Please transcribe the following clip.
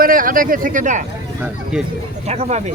আধা গেছে কেটা? হ্যাঁ, কি হয়েছে? টাকা পাবে।